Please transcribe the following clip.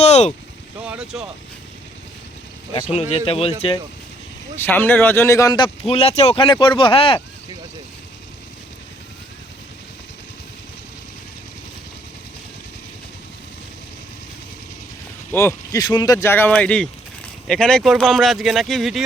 চ আরো চ। এখনো যেতে বলছে। সামনে রজনীগন্ধা ফুল আছে, ওখানে করব। হ্যাঁ ঠিক আছে। ও কি সুন্দর জায়গা মাইরি, এখানেই করবো আমরা আজকে নাকি ভিডিও।